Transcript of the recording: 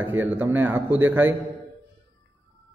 રાખીએ એટલે તમને આખું દેખાય.